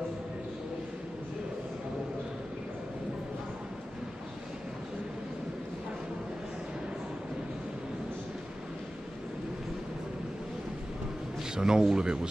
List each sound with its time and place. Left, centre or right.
11.5 s a man's voice: centre